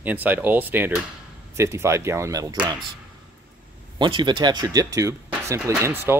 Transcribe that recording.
inside all standard 55-gallon metal drums. Once you've attached your dip tube, simply install